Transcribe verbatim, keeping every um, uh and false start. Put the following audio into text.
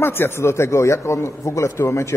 Informacja co do tego, jak on w ogóle w tym momencie.